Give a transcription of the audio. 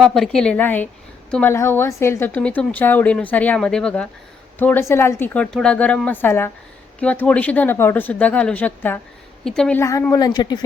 वापर केलेला आहे. तुम्हाला हवं असेल तर तुम्ही तुमच्या आवडीनुसार यामध्ये बघा थोडंसं लाल तिखट, थोडा गरम मसाला किंवा थोडीशी धना पावडरसुद्धा घालू शकता. इथं मी लहान मुलांच्या टिफिन.